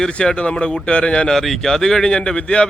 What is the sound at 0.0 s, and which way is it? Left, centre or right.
A man's voice, centre.